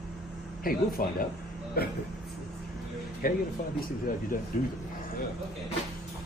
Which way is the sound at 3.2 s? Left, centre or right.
Left.